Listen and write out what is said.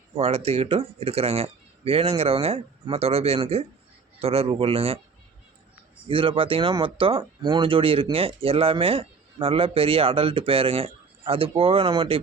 வளர்த்துக்கிட்டும் இருக்கிறாங்க. வேணுங்கிறவங்க நம்ம தொடர்பு எண்ணுக்கு தொடர்பு கொள்ளுங்கள். இதில் பார்த்தீங்கன்னா மொத்தம் 3 ஜோடி இருக்குங்க. எல்லாமே நல்ல பெரிய அடல்ட்டு பேருங்க. அது போக நம்மகிட்ட.